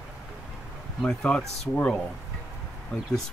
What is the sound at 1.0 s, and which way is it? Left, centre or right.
Speech, centre.